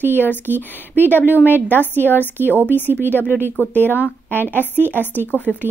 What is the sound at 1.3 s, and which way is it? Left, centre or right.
Speech, left.